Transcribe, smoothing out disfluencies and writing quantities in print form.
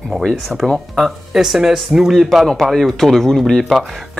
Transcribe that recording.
M'envoyer simplement un SMS. N'oubliez pas d'en parler autour de vous, n'oubliez pas